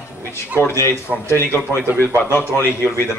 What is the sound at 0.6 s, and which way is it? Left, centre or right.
A man's voice, left.